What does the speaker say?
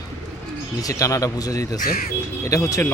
নিচে টানাটা বোঝা যাইতেছে। এটা হচ্ছে।